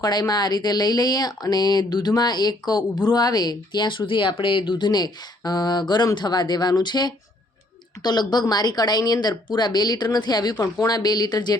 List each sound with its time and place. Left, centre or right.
0.0 s speech: left
10.6 s speech: left
10.9 s speech: left